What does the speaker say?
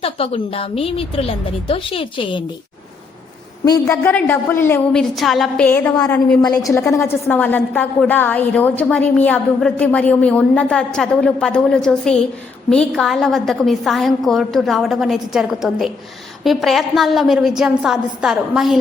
తప్పకుండా మీ మిత్రులందరితో షేర్ చేయండి. మీ దగ్గర డబ్బులు లేవు, మీరు చాలా పేదవారని మిమ్మల్ని చులకనగా చూస్తున్న వాళ్ళంతా కూడా ఈరోజు మరి మీ అభివృద్ధి మరియు మీ ఉన్నత చదువులు పదవులు చూసి మీ కాళ్ళ వద్దకు మీ సహాయం కోరుతూ రావడం అనేది జరుగుతుంది. మీ ప్రయత్నాల్లో మీరు విజయం సాధిస్తారు. మహిళ.